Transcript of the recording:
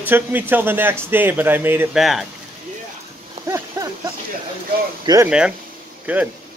It took me till the next day, but I made it back. Yeah. Good to see you. How's it going? Good, man. Good.